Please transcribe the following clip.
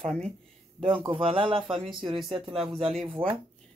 Famille. Donc voilà la famille, sur recette là, vous allez voir.